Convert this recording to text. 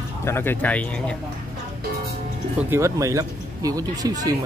Cho nó cay cay nha. Phương kêu ít mì lắm, kêu có chút xíu xíu mì.